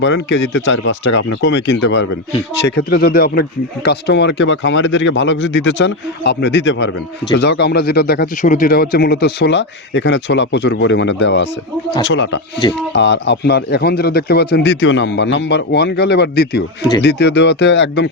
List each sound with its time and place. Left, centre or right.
0.0 s speech: left